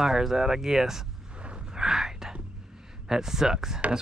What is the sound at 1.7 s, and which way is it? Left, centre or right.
Whispering, centre.